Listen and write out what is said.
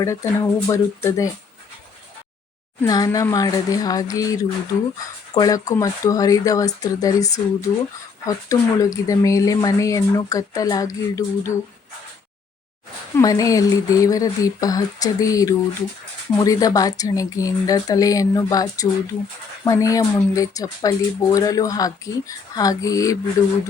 ಬಡತನವು ಬರುತ್ತದೆ. ಸ್ನಾನ ಮಾಡದೆ ಹಾಗೆಯೇ ಇರುವುದು, ಕೊಳಕು ಮತ್ತು ಹರಿದ ವಸ್ತ್ರ ಧರಿಸುವುದು, ಹೊತ್ತು ಮುಳುಗಿದ ಮೇಲೆ ಮನೆಯನ್ನು ಕತ್ತಲಾಗಿ ಇಡುವುದು. ಮನೆಯಲ್ಲಿ ದೇವರ ದೀಪ ಹಚ್ಚದೇ ಇರುವುದು, ಮುರಿದ ಬಾಚಣಿಗೆಯಿಂದ ತಲೆಯನ್ನು ಬಾಚುವುದು, ಮನೆಯ ಮುಂದೆ ಚಪ್ಪಲಿ ಬೋರಲು ಹಾಕಿ ಹಾಗೆಯೇ ಬಿಡುವುದು.